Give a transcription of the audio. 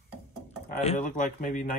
They look like maybe